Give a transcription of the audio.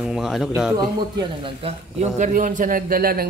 Mga ano, grabe. Ito ang mutya ng langka. Yung karyon sa nagdala ng